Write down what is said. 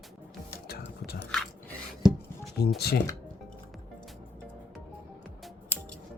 자, 보자. 인치.